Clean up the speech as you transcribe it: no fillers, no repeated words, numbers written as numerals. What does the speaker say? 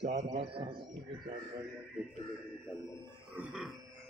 चार बार सांस लेंगे, चार बार छोड़ के निकाल लेंगे।